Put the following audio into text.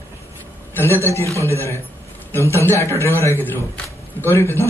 ತಂದೆ ತಾಯಿ ತೀರ್ಕೊಂಡಿದ್ದಾರೆ. ನಮ್ಮ ತಂದೆ ಆಟೋ ಡ್ರೈವರ್ ಆಗಿದ್ರು. ಗೌರಿ.